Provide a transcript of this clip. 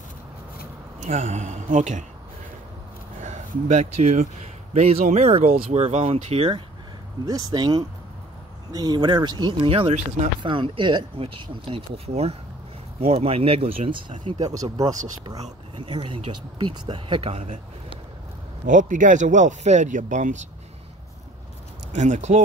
Okay. Back to basil marigolds were a volunteer. This thing, whatever's eating the others has not found it, which I'm thankful for. More of my negligence. I think that was a Brussels sprout, and everything just beats the heck out of it. I hope you guys are well fed, you bums. And the clover.